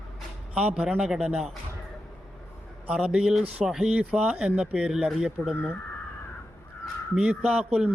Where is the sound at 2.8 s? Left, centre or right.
Right.